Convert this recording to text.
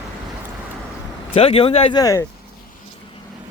चल, घेऊन जायचंय.